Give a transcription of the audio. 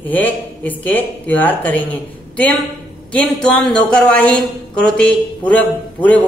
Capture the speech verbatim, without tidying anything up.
है इसके त्योहार करेंगे। त्वं किम त्वं नौकरवाही करोति, पूरे पूरे।